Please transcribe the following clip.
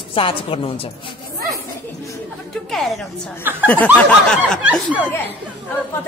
Charge गर्नुहुन्छ? अब टुक्का हेरेर हुन्छ। अब।